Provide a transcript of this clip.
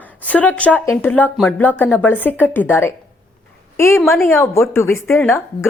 ಸುರಕ್ಷಾ interlock mud block ಅನ್ನು ಬಳಸಿ ಕಟ್ಟಿದ್ದಾರೆ. ಈ ಮನೆಯ ಒಟ್ಟು ವಿಸ್ತೀರ್ಣ.